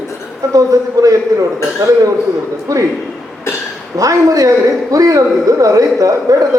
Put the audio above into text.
ಅಂತ ಒಂದ್ಸತಿ ಪುನಃ ಎತ್ತಿ ನೋಡ್ತಾರೆ, ತಲೆ ಓಡಿಸಿ ನೋಡ್ತಾರೆ, ಕುರಿ. ನಾಯಿ ಮರಿ ಆಗಲಿ, ಕುರಿ ನಮ್ದಿದ್ದು, ನಾ ರೈತ, ಬೇಡ.